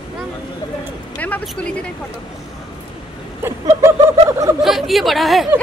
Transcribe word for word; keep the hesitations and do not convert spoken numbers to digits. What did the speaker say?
Ma'am आप इसको लीजिए ना फोटो। ये बड़ा है।